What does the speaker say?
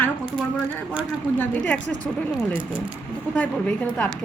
আরো কত বড় বড় যায়, বড় ঠাকুর যাবে। এটা এক সাইজ ছোটো হলে ভালো হতো, কিন্তু কোথায় পড়বে? এখানে তো আটকে।